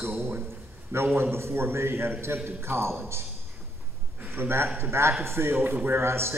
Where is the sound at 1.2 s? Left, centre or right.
Right.